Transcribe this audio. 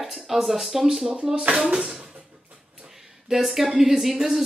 Als dat stom slot loskomt. Dus ik heb nu gezien, dus een